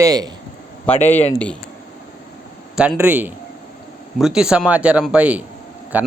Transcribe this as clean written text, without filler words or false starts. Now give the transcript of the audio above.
పడేయండి. తండ్రి మృతి సమాచారంపై.